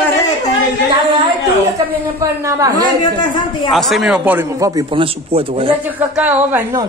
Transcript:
Navarrete. El tuyo que viene para Navarrete. No, el mío está en Santiago. Así mismo, papi, pone su puesto, güey. Ella se cacao, no.